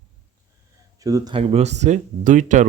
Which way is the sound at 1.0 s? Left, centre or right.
Centre.